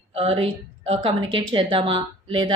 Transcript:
Communicate చేద్దామా లేదా?